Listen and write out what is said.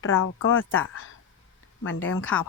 เราก็จะ เหมือนเดิมค่ะ